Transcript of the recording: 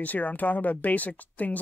Here. I'm talking about basic things.